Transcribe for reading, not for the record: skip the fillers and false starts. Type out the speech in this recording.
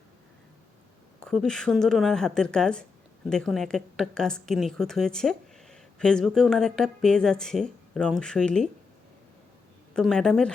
খুবই সুন্দর ওনার হাতের কাজ। দেখুন এক একটা কাজ কি নিখুঁত হয়েছে। ফেসবুকে ওনার একটা পেজ আছে রংশৈলী। তো ম্যাডামের।